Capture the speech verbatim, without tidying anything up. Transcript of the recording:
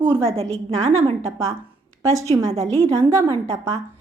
ಪೂರ್ವದಲ್ಲಿ ಜ್ಞಾನಮಂಟಪ, ಪಶ್ಚಿಮದಲ್ಲಿ ರಂಗಮಂಟಪ.